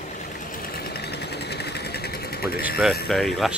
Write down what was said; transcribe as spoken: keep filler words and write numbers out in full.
With its birthday last